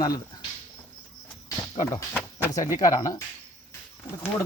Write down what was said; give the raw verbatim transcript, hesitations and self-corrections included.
നല്ലത്. കണ്ടോ, ഒരു ശല്യക്കാരാണ്. ഇത് കൂട്.